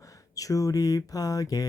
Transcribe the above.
출입하게.